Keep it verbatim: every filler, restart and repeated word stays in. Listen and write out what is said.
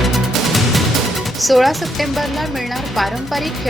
सोळा सप्टेंबरला मिळणार पारंपरिक.